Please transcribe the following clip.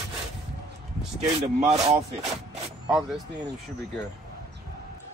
Just getting the mud off it, off this thing, and it should be good.